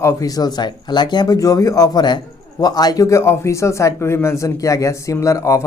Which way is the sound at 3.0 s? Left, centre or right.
Left.